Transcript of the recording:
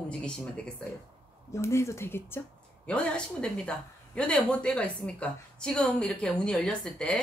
움직이시면 되겠어요. 연애해도 되겠죠? 연애하시면 됩니다. 연애에 뭐 때가 있습니까? 지금 이렇게 운이 열렸을 때.